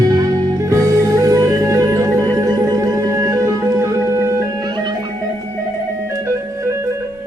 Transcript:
(no speech)